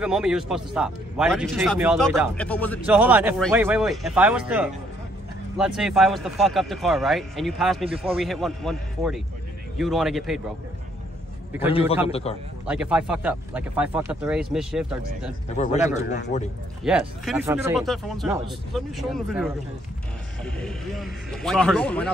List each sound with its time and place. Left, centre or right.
0.0 s speech: centre
2.9 s speech: centre
12.1 s a man's voice: left
12.6 s speech: centre
15.5 s a man's voice: left
16.8 s speech: centre